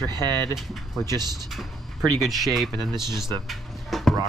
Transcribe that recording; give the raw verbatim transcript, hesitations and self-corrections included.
Head with just pretty good shape, and then this is just the rock.